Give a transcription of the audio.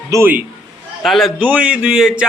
2। তাহলে 2 2 4।